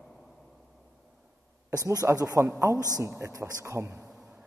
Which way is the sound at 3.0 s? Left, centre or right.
Right.